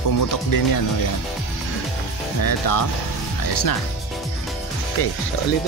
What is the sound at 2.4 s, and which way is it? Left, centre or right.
Speech, left.